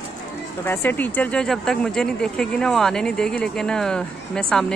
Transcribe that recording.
तो वैसे टीचर जो है जब तक मुझे नहीं देखेगी ना वो आने नहीं देगी, लेकिन मैं सामने।